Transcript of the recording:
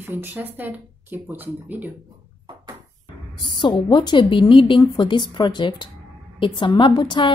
If you're interested, keep watching the video. So what you'll be needing for this project, it's a marble tile.